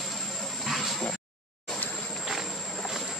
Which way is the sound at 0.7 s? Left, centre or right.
Centre.